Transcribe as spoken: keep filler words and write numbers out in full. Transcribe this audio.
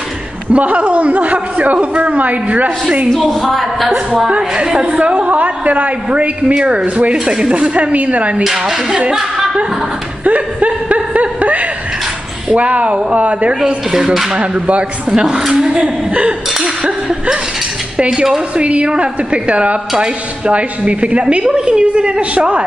Model knocked over my dressing. She's so hot, that's why. That's so hot that I break mirrors. Wait a second, doesn't that mean that I'm the opposite? Wow, uh, there goes, there goes my hundred bucks. No. Thank you. Oh, sweetie, you don't have to pick that up. I, sh- I should be picking that. Maybe we can use it in a shot.